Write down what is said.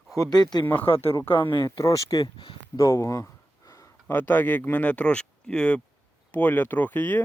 Ходити, махати руками трошки довго. А так як мене трошки поля трохи є.